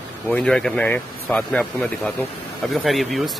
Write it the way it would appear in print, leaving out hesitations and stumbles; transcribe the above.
वो एंजॉय करने आए हैं। साथ में आपको मैं दिखाता हूँ। अभी तो खैर ये व्यूज़।